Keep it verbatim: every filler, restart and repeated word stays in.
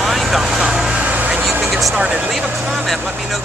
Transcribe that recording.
dot com, and you can get started. Leave a comment. Let me know.